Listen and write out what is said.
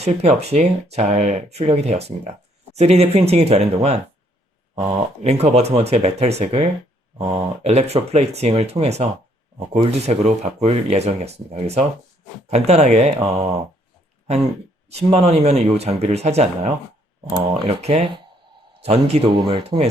실패 없이 잘 출력이 되었습니다. 3D 프린팅이 되는 동안 link abutment의 metal색을 electroplating을 통해서 골드색으로 바꿀 예정이었습니다. 그래서 간단하게 한 10만 원이면 이 장비를 사지 않나요? 이렇게 전기 도금을 통해서.